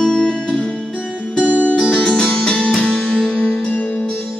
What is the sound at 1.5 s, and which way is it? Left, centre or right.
Music, left.